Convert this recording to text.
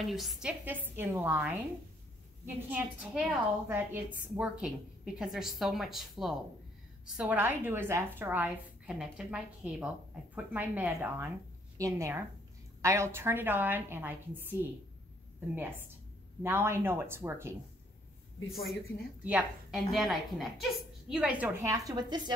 When you stick this in line, you can't tell that it's working because there's so much flow. So what I do is after I've connected my cable, I put my med on in there, I'll turn it on and I can see the mist. Now I know it's working. Before you connect? Yep, and then I connect. Just, you guys don't have to, but this